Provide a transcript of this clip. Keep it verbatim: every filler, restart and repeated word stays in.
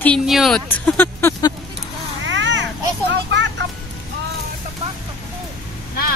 Tinyut.